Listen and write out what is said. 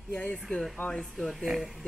Yeah, it's good. All is good.